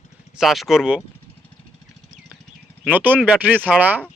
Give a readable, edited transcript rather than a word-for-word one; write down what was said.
চাষ করব। নতুন ব্যাটারি ছাড়া।